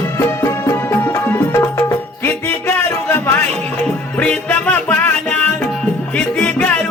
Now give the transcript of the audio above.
किती करू ग बाई प्रीतम बाला, किती करू.